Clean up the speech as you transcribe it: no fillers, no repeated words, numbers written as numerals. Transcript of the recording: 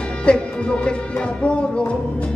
Te juro que te adoro.